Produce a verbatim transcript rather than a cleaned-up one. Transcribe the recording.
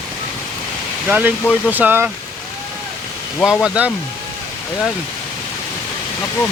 Galing po ito sa Wawa Dam. Ayan. Naku.